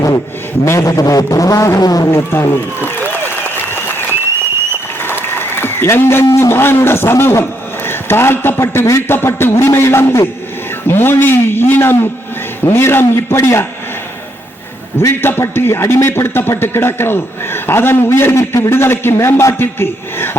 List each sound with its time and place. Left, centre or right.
0.6 s speech: left
1.8 s speech: left
2.0 s applause: left
5.3 s applause: left
6.2 s speech: left
6.5 s a man's voice: left
14.9 s a man's voice: left